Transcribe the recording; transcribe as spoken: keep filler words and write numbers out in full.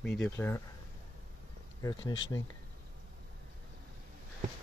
Media player, air conditioning.